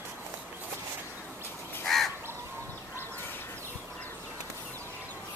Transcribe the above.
(no speech)